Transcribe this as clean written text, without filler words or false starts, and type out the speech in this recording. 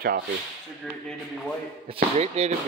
Choppy. It's a great day to be white. It's a great day to be.